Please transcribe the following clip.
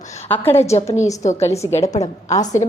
అక్కడ జపనీస్తో కలిసి గడపడం ఆ సినిమా.